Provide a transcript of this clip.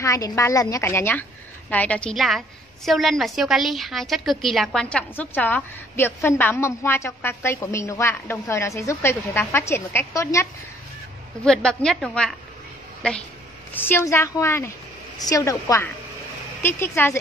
2 đến 3 lần nhé cả nhà nhé. Đấy, đó chính là siêu lân và siêu kali, hai chất cực kỳ là quan trọng giúp cho việc phân bám mầm hoa cho các cây của mình đúng không ạ? Đồng thời nó sẽ giúp cây của chúng ta phát triển một cách tốt nhất, vượt bậc nhất đúng không ạ? Đây, siêu ra hoa này, siêu đậu quả, kích thích ra rễ.